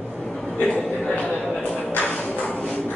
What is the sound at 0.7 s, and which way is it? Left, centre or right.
Speech, left.